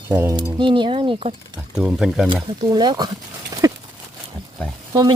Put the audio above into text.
ใช่เลย นี่นี่เอานี่ก่อน อ่ะตูมเพิ่นก่อนมา เอาตูมแล้วก่อน ไป มัน